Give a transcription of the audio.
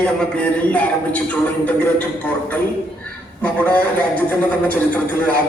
എന്ന പേരിൽ ആരംഭിച്ചിട്ടുള്ള integrated portal നമ്മുടെ രാജ്യത്തിന്റെ തന്നെ ചരിത്രത്തിലെ.